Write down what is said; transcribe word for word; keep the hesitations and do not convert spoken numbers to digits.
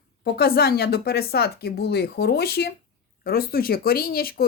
Показання до пересадки були хороші, ростуче коріннячко.